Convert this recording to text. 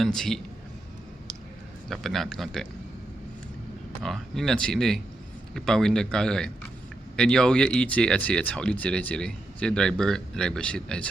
Nanci. Dapat na konti. Ah, ni nanci ni. Ipawin de kaya. And yaw ya EJ at si chao li jere jere. Je driver seat.